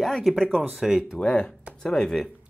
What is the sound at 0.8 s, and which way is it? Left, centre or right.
Speech, centre.